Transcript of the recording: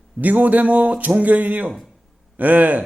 니고데모 종교인이요. 예.